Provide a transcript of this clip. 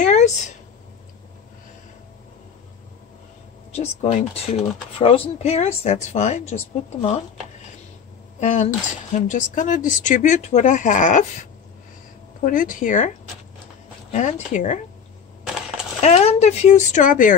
Pears. Just going to frozen pears, that's fine, just put them on. And I'm just going to distribute what I have. Put it here and here. And a few strawberries.